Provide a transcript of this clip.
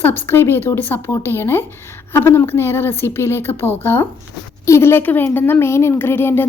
Subscribe ചെയ്തുകൂടി support ചെയ്യണേ. അപ്പോൾ നമുക്ക് നേരെ റെസിപ്പിയിലേക്ക് പോകാം. ഇതിലേക്ക് വേണ്ടുന്ന മെയിൻ ഇൻഗ്രീഡിയൻറ്റ്.